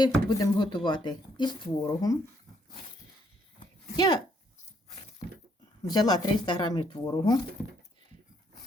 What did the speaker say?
Будемо готувати із творогом. Я взяла 300 грамів творогу.